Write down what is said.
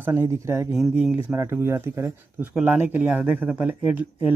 नहीं दिख रहा है कि हिंदी, इंग्लिश, मराठी, गुजराती करे, तो उसको लाने के लिए यहाँ से देख सकते हैं पहले एड।